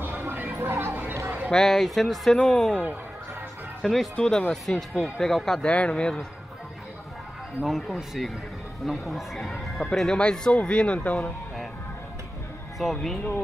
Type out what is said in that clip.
Mas você não estuda assim, tipo, pegar o caderno mesmo? Não consigo. Eu não consigo. Aprendeu mais ouvindo então, né? É. Só ouvindo.